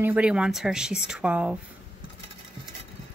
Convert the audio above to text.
Anybody wants her, she's 12.